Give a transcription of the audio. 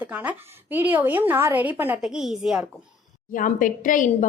வீடியோவையும் நான் ரெடி பண்ணுறதுக்கு ஈஸியாக இருக்கும். யாம் பெற்ற இன்பம்.